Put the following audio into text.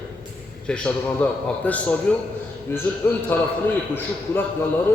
Şadırvanda abdest alıyor. Yüzün ön tarafını yıkıyor. Şu kulak yanları.